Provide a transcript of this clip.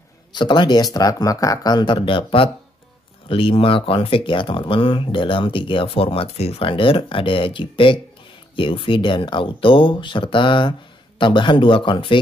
Setelah diekstrak, maka akan terdapat 5 config ya teman-teman dalam 3 format viewfinder, ada JPEG, YUV, dan auto, serta tambahan 2 config.